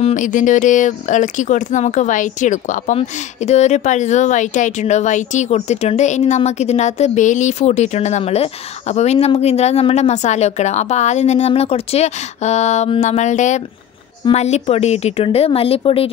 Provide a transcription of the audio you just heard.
ഇതിന്റെ ഒരു ഇളക്കി കൊടുത്ത് നമുക്ക് വഴറ്റിയെടുക്കുക. അപ്പം ഇതൊരു പഴുത് വൈറ്റായിട്ടുണ്ട്, വഴറ്റി കൊടുത്തിട്ടുണ്ട്. ഇനി നമുക്കിതിനകത്ത് ബേ ലീഫ് കൂട്ടിയിട്ടുണ്ട് നമ്മൾ. അപ്പോൾ ഇനി നമുക്ക് ഇതിനകത്ത് നമ്മുടെ മസാലയൊക്കെ ഇടാം. അപ്പോൾ ആദ്യം തന്നെ നമ്മൾ കുറച്ച് നമ്മളുടെ മല്ലിപ്പൊടി ഇട്ടിട്ടുണ്ട്. മല്ലിപ്പൊടി.